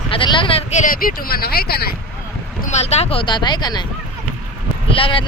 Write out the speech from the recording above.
आता लग्नात गेल्यावर भेटू म्हणा, आहे का नाही? तुम्हाला दाखवतात, आहे का नाही लग्नात?